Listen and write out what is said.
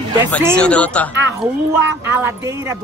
Vai dizer onde ela tá. A rua, a ladeira do